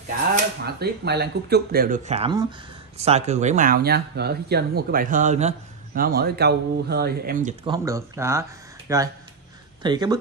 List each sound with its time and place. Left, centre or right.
0.7 s speech: right
7.7 s speech: centre